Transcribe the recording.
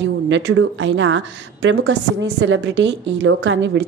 నటుడు అయిన ప్రముఖ సినీ సెలబ్రిటీ ఈ లోకాన్ని.